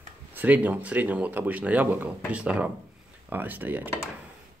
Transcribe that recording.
В среднем вот обычное яблоко 300 грамм. А, стоять.